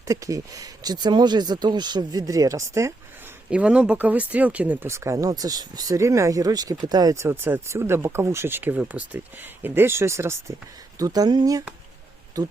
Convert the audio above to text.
Такий, чи це може із-за того, що в відрі росте, і воно бокові стрілки не пускає. Ну, це ж все время огірочки питаються оце отсюда боковушечки випустити. І десь щось росте. Тут а ні. Тут.